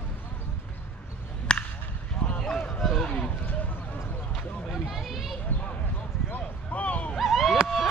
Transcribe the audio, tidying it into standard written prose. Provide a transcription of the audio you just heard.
Go, baby. Go, baby. Yes, sir.